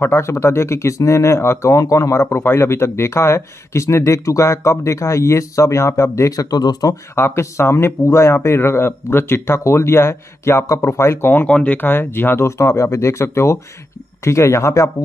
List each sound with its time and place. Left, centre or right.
0.0 s speech: left
6.4 s speech: left
7.2 s speech: left
11.4 s speech: centre
11.7 s speech: left